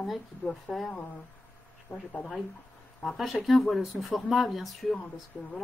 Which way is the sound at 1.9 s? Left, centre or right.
Left.